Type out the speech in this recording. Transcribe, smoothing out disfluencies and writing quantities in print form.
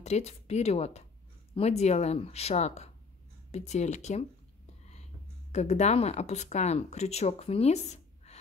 Смотреть вперед. Мы делаем шаг петельки. Когда мы опускаем крючок вниз,